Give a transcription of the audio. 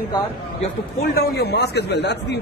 Car, you have to pull down your mask as well. That's the